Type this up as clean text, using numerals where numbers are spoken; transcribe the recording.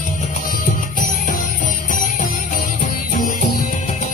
(no speech)